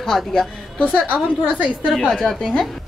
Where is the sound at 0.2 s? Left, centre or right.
Centre.